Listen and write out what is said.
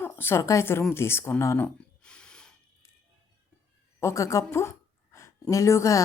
సొరకాయ తురుము తీసుకున్నాను. ఒక కప్పు నిలువుగా.